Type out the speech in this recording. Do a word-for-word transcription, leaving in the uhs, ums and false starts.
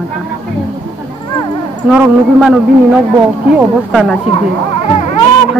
Norok nugui mano bini nok bo ki অবস্থা nasikdi.